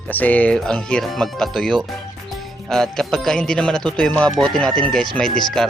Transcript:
Kasi ang hirap magpatuyo. At kapag ka hindi naman natutuyo yung mga bote natin guys, may discard.